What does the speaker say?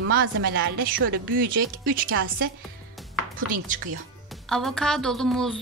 Malzemelerle şöyle büyüyecek 3 kase puding çıkıyor. Avokadolu, muzlu.